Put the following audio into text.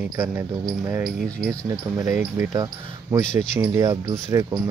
करने दूंगी। मैं इसने तो मेरा एक बेटा मुझसे छीन लिया, अब दूसरे को।